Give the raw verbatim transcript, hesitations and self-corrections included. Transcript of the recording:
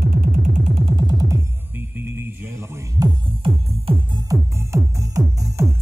D J Louis.